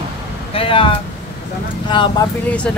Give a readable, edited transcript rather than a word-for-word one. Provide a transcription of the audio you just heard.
Kaya mabilisan.